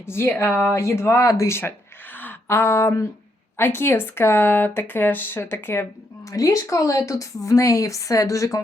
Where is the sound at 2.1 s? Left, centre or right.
Left.